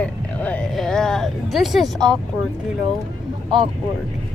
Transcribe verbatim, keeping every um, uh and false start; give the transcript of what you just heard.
Uh, this is awkward, you know, awkward.